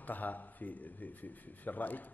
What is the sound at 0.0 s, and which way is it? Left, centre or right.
Speech, left.